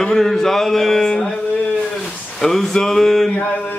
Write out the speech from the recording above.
Governor's Island. Ellis Island.